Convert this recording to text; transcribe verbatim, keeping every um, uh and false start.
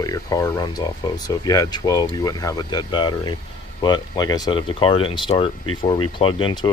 What your car runs off of. So if you had twelve, you wouldn't have a dead battery. But like I said, if the car didn't start before we plugged into